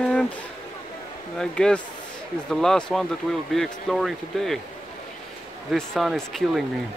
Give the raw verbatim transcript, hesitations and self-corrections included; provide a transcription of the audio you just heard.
And I guess is the last one that we'll be exploring today. This sun is killing me.